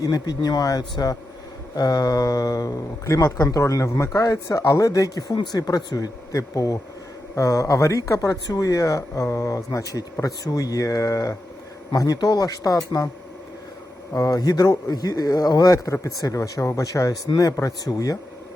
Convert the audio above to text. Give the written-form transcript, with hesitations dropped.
І не піднімаються, клімат-контроль не вмикається, але деякі функції працюють. Типу, аварійка працює, значить, працює магнітола штатна, електропідсилювач, я вибачаюсь, не працює.